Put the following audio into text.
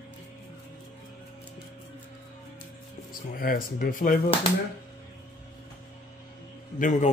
It's gonna add some good flavor up in there. Then we're gonna